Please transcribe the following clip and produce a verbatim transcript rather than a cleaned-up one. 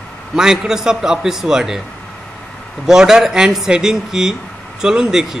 Microsoft office ওয়ার্ডে border and shading কি, চলুন দেখি।